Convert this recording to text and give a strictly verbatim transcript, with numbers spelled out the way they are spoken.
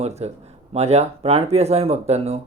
समर्थ. माझ्या प्राणप्रिय स्वामी भक्तांनो.